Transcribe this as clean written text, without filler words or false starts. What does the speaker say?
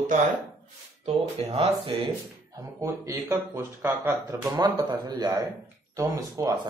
होता है। तो यहां से हमको एकक कोशिका का द्रव्यमान पता चल जाए तो हम इसको आसानी।